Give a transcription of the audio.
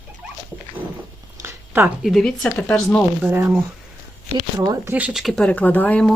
Так, і дивіться, тепер знову беремо і трішечки перекладаємо.